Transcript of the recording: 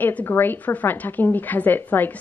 It's great for front tucking because it's like